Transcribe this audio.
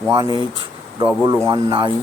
18119।